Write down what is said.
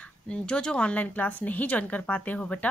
जो जो online class नहीं ज्वाइन कर पाते हो बेटा।